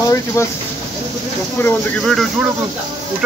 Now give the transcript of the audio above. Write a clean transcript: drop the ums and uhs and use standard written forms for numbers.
چې بس د خپلې غوندې کې ویډیو جوړ کړو.